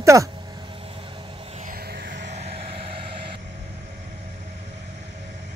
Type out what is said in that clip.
있다.